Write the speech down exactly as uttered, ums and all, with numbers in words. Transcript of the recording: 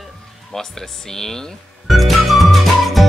Mostra assim.